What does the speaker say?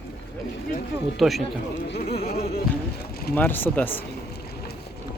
Уточнюйте. Мерседес.